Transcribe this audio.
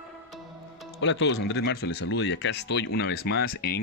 Hola a todos, Andrés Marzo les saluda y acá estoy una vez más en